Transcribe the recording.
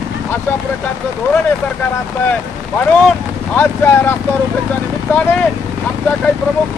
अशा प्रकारचं धोरण हे सरकार आणत आहे. म्हणून आजच्या या रास्ता रोकोच्या निमित्ताने आमच्या काही प्रमुख.